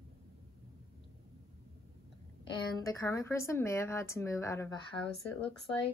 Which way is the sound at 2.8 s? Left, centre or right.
Centre.